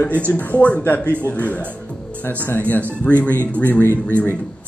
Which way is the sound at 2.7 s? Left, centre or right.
Left.